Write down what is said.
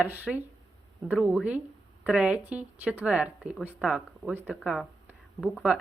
Перший, другий, третій, четвертий. Ось так. Ось така буква.